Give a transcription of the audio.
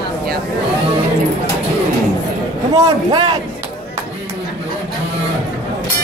Yeah. Come on, Pat!